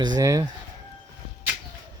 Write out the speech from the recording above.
Evimizin.